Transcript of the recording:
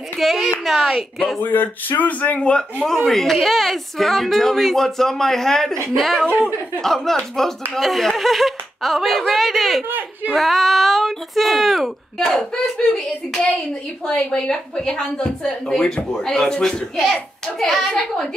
It's game night. But we are choosing what movie. Yes, we're on movies. Can you tell me what's on my head? No. I'm not supposed to know yet. Are we ready? Round 2. Go. First movie, it's a game that you play where you have to put your hands on certain things. A Ouija board. Twister. Yes. Okay, second one.